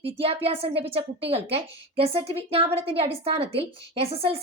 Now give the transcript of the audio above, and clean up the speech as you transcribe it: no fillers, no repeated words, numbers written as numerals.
വിദ്യാഭ്യാസം ലഭിച്ച കുട്ടികൾക്ക് ഗസറ്റ് വിജ്ഞാപനത്തിന്റെ അടിസ്ഥാനത്തിൽ SSLC.